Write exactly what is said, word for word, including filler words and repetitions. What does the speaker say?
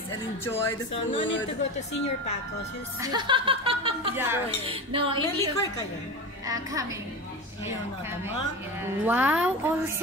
And enjoy the food. So no need to go to Senior Paco's. You sit Yeah. May No, if you liquor kayo. Uh, coming. Ayun, no, Yeah, coming. tama. Yeah. Wow, also.